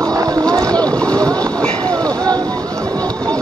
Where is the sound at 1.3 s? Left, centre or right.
Right.